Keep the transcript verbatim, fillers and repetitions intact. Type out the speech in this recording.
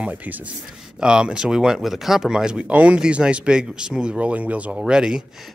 My pieces. Um, and so we went with a compromise. We owned these nice big smooth rolling wheels already.